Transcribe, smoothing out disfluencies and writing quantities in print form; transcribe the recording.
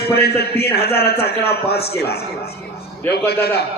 पर्यंत 3000चा आकडा पास केला. देवका दादा.